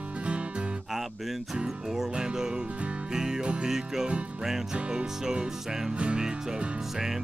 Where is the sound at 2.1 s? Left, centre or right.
Centre.